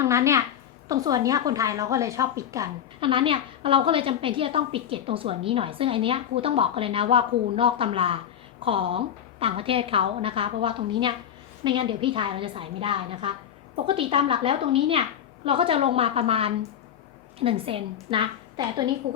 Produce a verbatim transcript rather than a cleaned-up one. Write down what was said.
ดังนั้นเนี่ยตรงส่วนนี้คนไทยเราก็เลยชอบปิดกัน ดังนั้นเนี่ยเราก็เลยจำเป็นที่จะต้องปิดเกล็ดตรงส่วนนี้หน่อย ซึ่งไอเนี้ยครูต้องบอกกันเลยนะว่าครูนอกตำราของต่างประเทศเขานะคะ เพราะว่าตรงนี้เนี่ยไม่งั้นเดี๋ยวพี่ไทยเราจะใส่ไม่ได้นะคะ ปกติตามหลักแล้วตรงนี้เนี่ยเราก็จะลงมาประมาณ หนึ่งเซนนะ แต่ตัวนี้ครู